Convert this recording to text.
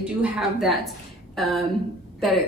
Do have that